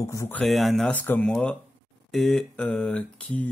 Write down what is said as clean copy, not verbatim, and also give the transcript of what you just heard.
Vous créez un NAS comme moi et qui